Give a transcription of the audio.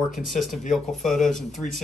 More consistent vehicle photos and 360.